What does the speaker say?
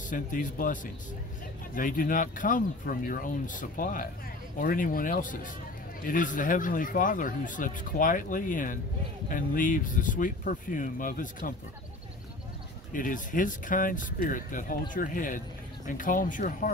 Sent these blessings. They do not come from your own supply or anyone else's. It is the Heavenly Father who slips quietly in and leaves the sweet perfume of His comfort. It is His kind spirit that holds your head and calms your heart.